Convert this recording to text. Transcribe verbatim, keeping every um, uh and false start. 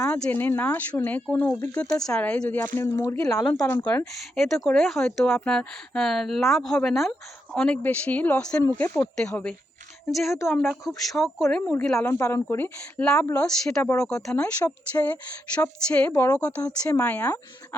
জেনে না শুনে কোনো অভিজ্ঞতা ছাড়াই যদি আপনি মুরগি লালন পালন করেন, এতে করে হয়তো আপনার লাভ হবে না, অনেক বেশি লসের মুখে পড়তে হবে। যেহেতু আমরা খুব শখ করে মুরগি লালন পালন করি, লাভ লস সেটা বড় কথা নয়, সবচেয়ে সবচেয়ে বড় কথা হচ্ছে মায়া।